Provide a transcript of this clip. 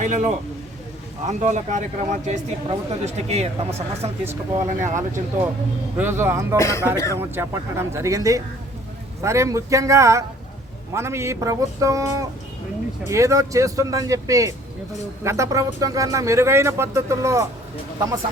మహిళలు ఆందోళన కార్యక్రమం చేసి ప్రభుత్వ దృష్టికి తమ సమస్యలు తీసుకుపోవాలనే ఆలోచనతో రోజు ఆందోళన కార్యక్రమం చేపట్టడం జరిగింది. సరే, ముఖ్యంగా మనం ఈ ప్రభుత్వం ఏదో చేస్తుందని చెప్పి గత ప్రభుత్వం కన్నా మెరుగైన పద్ధతుల్లో తమ